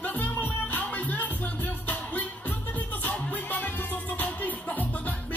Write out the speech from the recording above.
The family, I'll be damn slim, damn stone weak. Just to beat the so weak, I make the so funky. The whole thing.